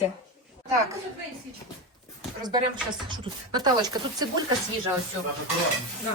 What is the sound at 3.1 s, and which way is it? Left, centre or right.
Speech, centre.